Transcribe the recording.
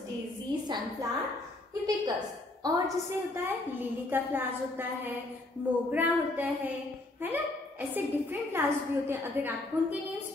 Daisy, sunflower, hibiscus. और जैसे होता है लिली का फ्लावर्स होता है, मोगरा होता है, है ना, ऐसे डिफरेंट फ्लावर्स भी होते हैं। अगर आपको उनके नेम्स